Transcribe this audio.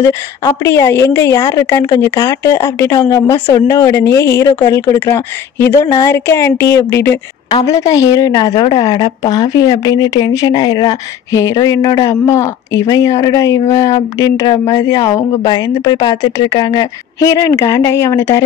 அப்படியா, எங்க யார் இருக்கான்னு கொஞ்சம் காட்டு அப்படின்னு அவங்க அம்மா சொன்ன உடனே ஹீரோ குரல் கொடுக்குறான், இதோ நான் இருக்கேன் ஆன்ட்டி அப்படின்னு. அவ்வளோதான் ஹீரோயின் அதோட அட பாவி அப்படின்னு டென்ஷன் ஆயிடுறான். ஹீரோயினோட அம்மா இவன் யாருடா இவன் அப்படின்ற மாதிரி அவங்க பயந்து போய் பார்த்துட்டு இருக்காங்க. ஹீரோயின் காண்டாயி அவனை தர